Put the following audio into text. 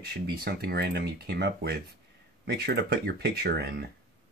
It should be something random you came up with. Make sure to put your picture in.